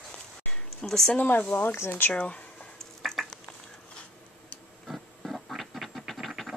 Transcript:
Listen to my vlogs intro.